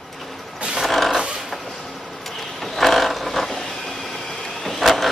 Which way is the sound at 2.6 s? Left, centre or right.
Centre.